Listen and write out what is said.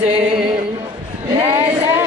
Les.